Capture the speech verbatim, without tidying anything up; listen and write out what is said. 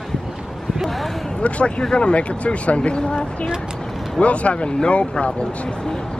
Looks like you're gonna make it too, Cindy. Last year? Will's having no problems.